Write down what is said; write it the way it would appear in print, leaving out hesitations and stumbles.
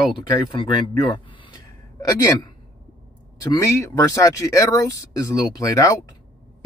Old, okay, from Grandeur. Again, to me, Versace Eros is a little played out.